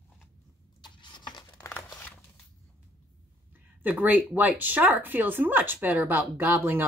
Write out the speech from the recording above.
The great white shark feels much better about gobbling up